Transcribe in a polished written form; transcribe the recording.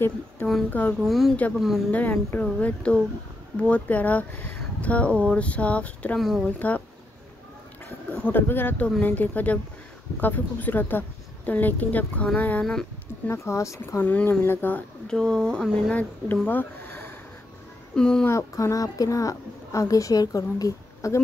तो उनका रूम जब हम अंदर एंटर हुए तो बहुत प्यारा था और साफ़ सुथरा माहौल था। होटल वगैरह तो हमने देखा जब काफ़ी खूबसूरत था, तो लेकिन जब खाना आया ना इतना ख़ास खाना नहीं हमें लगा। जो हमने ना दुम्बा मैं खाना आपके ना आगे शेयर करूँगी। अगर।